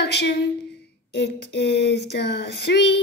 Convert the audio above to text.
It is the 3.